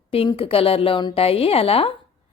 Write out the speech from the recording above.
Pink కలర్లో ఉంటాయి. అలా.